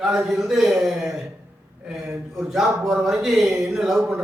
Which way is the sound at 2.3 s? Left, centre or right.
Centre.